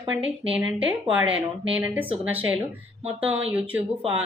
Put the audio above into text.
చెప్పండి. నేనంటే వాడాను, నేనంటే సుగుణశైలు. మొత్తం యూట్యూబ్.